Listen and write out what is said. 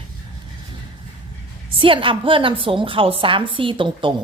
เซียนอำเภอน้ำสมเข้า34ตรงๆ